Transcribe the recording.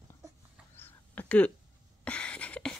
Aku.